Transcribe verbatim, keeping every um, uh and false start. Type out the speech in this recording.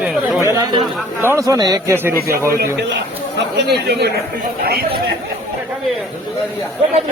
ત્રણસો ને એક્યાસી રૂપિયા ભાવ થયો.